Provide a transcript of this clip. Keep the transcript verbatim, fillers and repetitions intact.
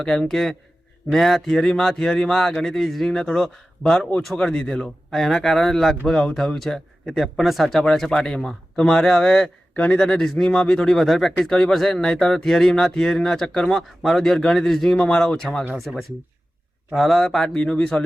કેમ કે મેં આ થિયરીમાં થિયરીમાં આ ગણિત રિઝનિંગને થોડો ભાર ઓછો કરી દીધેલો, એના કારણે લગભગ આવું થયું છે કે ત્રેપન જ સાચા પડ્યા છે પાર્ટ એમાં. તો મારે હવે ગણિત અને રિઝનિંગમાં બી થોડી વધારે પ્રેક્ટિસ કરવી પડશે, નહીંતર થિયરીના થિયરીના ચક્કરમાં મારો દિવસ ગણિત રિઝનિંગમાં મારા ઓછા માર્ક્સ આવશે પછી. તો હાલો, હવે પાર્ટ બીનું બી સોલ્યુશન.